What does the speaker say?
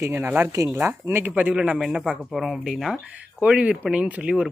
நல்லா இருக்கீங்களா? இன்றைக்கி பதிவில் நம்ம என்ன பார்க்க போகிறோம் அப்படின்னா, கோழி விற்பனைன்னு சொல்லி ஒரு